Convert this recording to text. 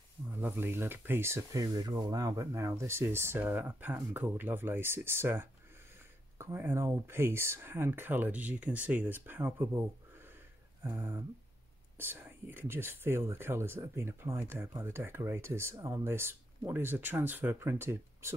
A lovely little piece of period Royal Albert now. This is a pattern called Lovelace. It's quite an old piece, hand coloured. As you can see, there's palpable, so you can just feel the colours that have been applied there by the decorators on this, what is a transfer printed